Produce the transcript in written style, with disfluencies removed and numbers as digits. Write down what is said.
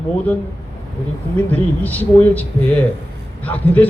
모든 우리 국민들이 25일 집회에 다 대대.